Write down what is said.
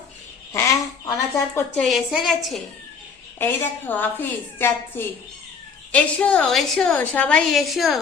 হ্যাঁ, অনাচার করছে, এসে গেছে। এই দেখো অফিস যাচ্ছি, এসো এসো সবাই এসো।